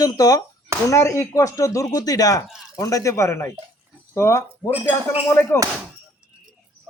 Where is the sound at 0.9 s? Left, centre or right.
Left.